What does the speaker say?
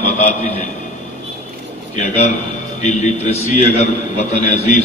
बताते हैं कि अगर इलिटरेसी अगर वतन अजीज।